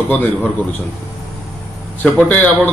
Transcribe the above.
ଲୋକ ନିର୍ଭର କରୁଛନ୍ତି। ସେପଟେ ଆପଣ।